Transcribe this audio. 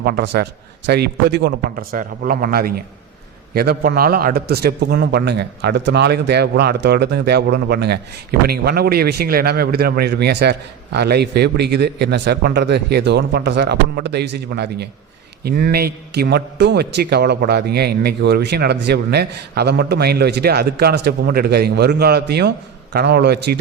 பண்ணுறேன் sir, sir இப்போதைக்கு ஒன்று பண்ணுறேன் சார், அப்படிலாம் பண்ணாதீங்க. எதை பண்ணாலும் அடுத்த ஸ்டெப்புக்குன்னு பண்ணுங்கள். அடுத்த நாளைக்கும் தேவைப்படும், அடுத்த வருடத்துக்கும் தேவைப்படும்னு பண்ணுங்கள். இப்போ நீங்கள் பண்ணக்கூடிய விஷயங்கள் எல்லாமே எப்படி தெரியுமா பண்ணிட்டு இருப்பீங்க? சார் லைஃபே பிடிக்குது, என்ன சார் பண்ணுறது, ஏதோ ஒன்று பண்ணுறேன் சார் அப்படின்னு மட்டும் தயவு செஞ்சு பண்ணாதீங்க. இன்னைக்கு மட்டும் வச்சு கவலைப்படாதீங்க. இன்றைக்கி ஒரு விஷயம் நடந்துச்சு அப்படின்னு அதை மட்டும் மைண்டில் வச்சுட்டு அதுக்கான ஸ்டெப்பு மட்டும் எடுக்காதீங்க. வருங்காலத்தையும் கனவுல வச்சுக்கிட்டு.